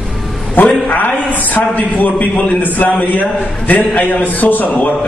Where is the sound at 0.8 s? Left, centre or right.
Left.